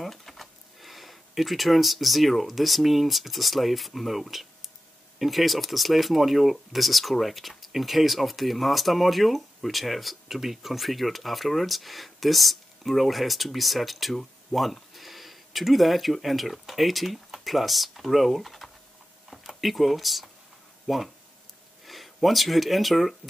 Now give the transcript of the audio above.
It returns 0. This means it's a slave mode. In case of the slave module, this is correct. In case of the master module, which has to be configured afterwards, this role has to be set to 1. To do that, you enter 80 plus role equals 1. Once you hit enter,